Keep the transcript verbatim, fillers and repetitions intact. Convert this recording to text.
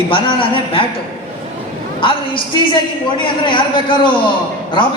ಬನಾನಾನೇ bat. ಆದ್ರೆ ಇಷ್ಟು ಈಸಿಯಾಗಿ ಹೊಡಿ ಅಂದ್ರೆ ಯಾರು ಬೇಕಾದ್ರೂ ರಾಬಿನ್.